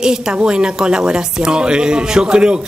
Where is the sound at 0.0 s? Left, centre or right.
Centre.